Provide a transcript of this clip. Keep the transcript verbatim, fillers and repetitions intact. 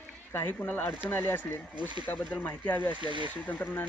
काही कुणाला अडचण आली असली, ऊस पिकाबद्दल माहिती हवी असल्यास, यशस्वी तंत्रज्ञान.